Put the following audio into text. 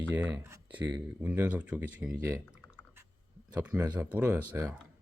이게 그 운전석 쪽이 지금 이게 접히면서 부러졌어요.